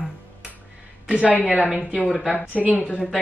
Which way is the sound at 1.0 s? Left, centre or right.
Right.